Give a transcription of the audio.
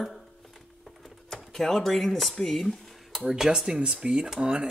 Calibrating the speed or adjusting the speed on